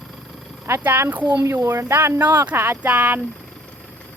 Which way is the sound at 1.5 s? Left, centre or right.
Right.